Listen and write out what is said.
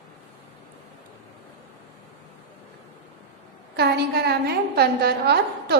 कहानी का नाम है बंदर और।